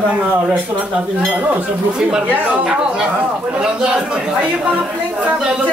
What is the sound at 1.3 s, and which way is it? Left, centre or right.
Speech, right.